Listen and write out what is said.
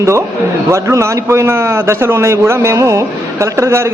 వడ్లు నానిపోయిన దశలో ఉన్నాయి కూడా మేము కలెక్టర్ గారి.